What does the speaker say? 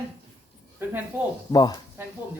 เป็นแผ่นโฟม บ่ แผ่นโฟม